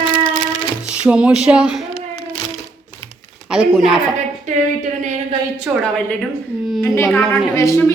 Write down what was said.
ഷൊമോഷ, അത് കുനാഫ. നേരം കഴിച്ചോടാ വല്ലതും. എന്നെ കാണാണ്ട് വിഷമി.